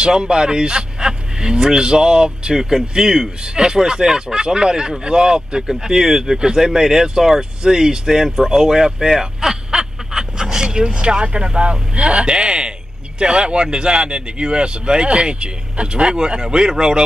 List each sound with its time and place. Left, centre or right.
0.0 s speech: right
9.1 s a sound: centre
10.9 s speech: right